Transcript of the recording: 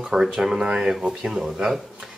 Card, Gemini. I hope you know that.